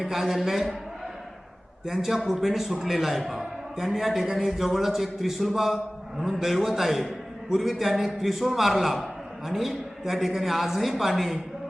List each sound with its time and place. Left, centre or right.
0.0 s a man's voice: centre
1.9 s a man's voice: centre